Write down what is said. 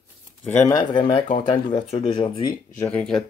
Vraiment, vraiment content de l'ouverture d'aujourd'hui. Je regrette.